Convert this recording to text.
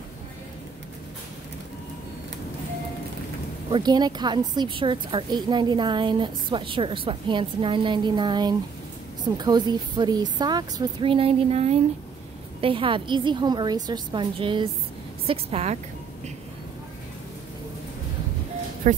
Organic cotton sleep shirts are $8.99. Sweatshirt or sweatpants, $9.99. Some cozy footy socks for $3.99. They have Easy Home Eraser Sponges, 6-pack for